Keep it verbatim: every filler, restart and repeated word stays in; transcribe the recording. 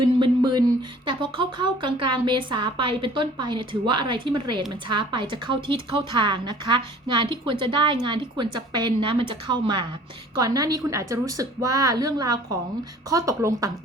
นๆมึนๆแต่พอเข้าเข้ากลางๆเมษาไปเป็นต้นไปเนี่ยถือว่าอะไรที่มัน late มันช้าไปจะเข้าที่เข้าทางนะคะ งานที่ควรจะได้งานที่ควรจะเป็นนะมันจะเข้ามา ก่อนหน้านี้คุณอาจจะรู้สึกว่าเรื่องราวของข้อตกลงต่าง